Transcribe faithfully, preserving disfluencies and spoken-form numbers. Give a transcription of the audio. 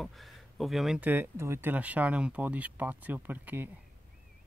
Ovviamente dovete lasciare un po' di spazio perché.